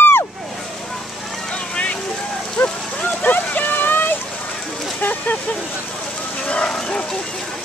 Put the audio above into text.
Well done, guys!